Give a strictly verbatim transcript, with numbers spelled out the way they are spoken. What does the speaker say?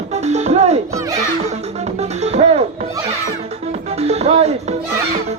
Three, four, five.